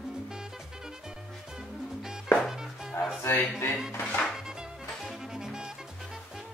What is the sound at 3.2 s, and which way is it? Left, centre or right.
Speech, left.